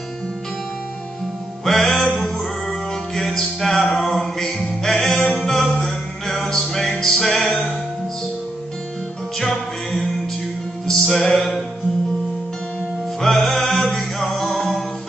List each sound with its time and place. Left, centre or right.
1.6 s music: centre
2.0 s music: centre
2.3 s music: centre
4.0 s mantra: centre
4.8 s music: centre
9.4 s music: centre
13.2 s music: centre